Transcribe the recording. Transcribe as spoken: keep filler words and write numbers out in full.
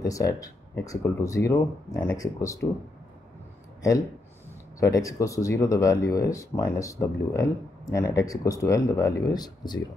This at x equal to zero and x equals to L. So at x equals to zero the value is minus W L, and at x equals to L the value is zero.